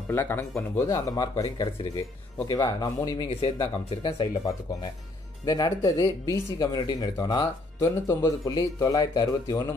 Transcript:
அப்படிலாம் கணக்கு பண்ணும்போது அந்த மார்க் வரைக்கும் கிடச்சிருக்கு. ஓகேவா? நான் மூணையுமே இங்கே சேர்த்து தான் காமிச்சிருக்கேன், சைடில் பார்த்துக்கோங்க. தென் அடுத்தது பிசி கம்யூனிட்டின்னு எடுத்தோம்னா 99.961.